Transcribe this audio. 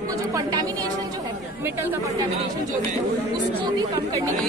जो कंटामिनेशन जो है, मेटल का कंटामिनेशन जो भी है, उसको भी कम करने के लिए।